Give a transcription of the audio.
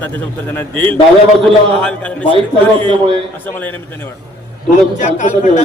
त्याचं उत्तर त्यांना देईल. डाव्या बाजूला महाविकास आघाडी बाईक चालू सरकार येईल, असल्यामुळे असं मला या निमित्ताने वाटतं. थोडंसं शांतता ठेवायची.